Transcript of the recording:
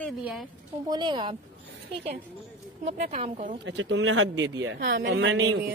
दे दिया है, वो बोलेगा अब, ठीक है, तुम अपना काम करो। अच्छा, तुमने हक दे दिया है। हाँ, और मैं नहीं हूँ।